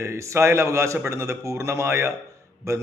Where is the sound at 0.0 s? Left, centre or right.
Right.